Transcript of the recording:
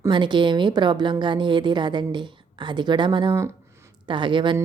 మనకేమీ ప్రాబ్లం కానీ ఏది రాదండి. అది కూడా మనం తాగేవన్నీ.